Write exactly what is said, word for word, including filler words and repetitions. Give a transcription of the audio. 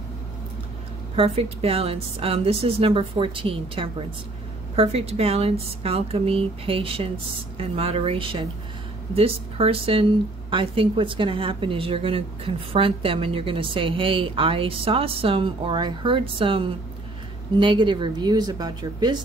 Perfect balance. Um, this is number fourteen, Temperance. Perfect balance, alchemy, patience, and moderation. This person, I think what's gonna happen is you're gonna confront them and you're gonna say, hey, I saw some or I heard some negative reviews about your business.